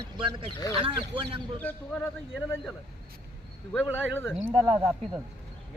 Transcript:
ಬಂದ್ ಅಣ್ಣ, ಫೋನ್ ಹೆಂಗ್? ತಗೋಣ ಏನಂದಲ್ಲ ಈಗ ಹೋಗ್ಬಿಡ ಇಳ್ದು. ನಿಂದಲ್ಲ ಅದು, ಅಪ್ಪಿದದು.